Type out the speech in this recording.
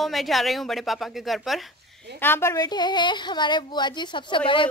मैं जा रही हूँ बड़े पापा के घर पर। यहाँ पर बैठे हैं हमारे बुआ जी, सबसे बड़े।